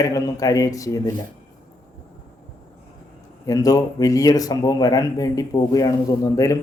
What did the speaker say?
കാര്യങ്ങളൊന്നും കാര്യമായിട്ട് ചെയ്യുന്നില്ല. എന്തോ വലിയൊരു സംഭവം വരാൻ വേണ്ടി പോവുകയാണെന്ന് തോന്നുന്നു. എന്തായാലും.